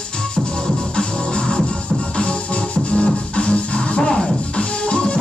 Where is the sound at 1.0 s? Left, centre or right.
Left.